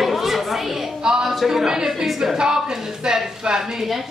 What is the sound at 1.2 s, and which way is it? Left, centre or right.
A woman's voice, centre.